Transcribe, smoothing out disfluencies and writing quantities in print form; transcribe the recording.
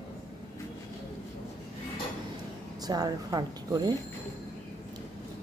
চার ফাঁটি করে।